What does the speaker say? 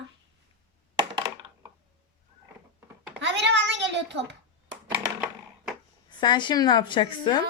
Habire bana geliyor top. Sen şimdi ne yapacaksın?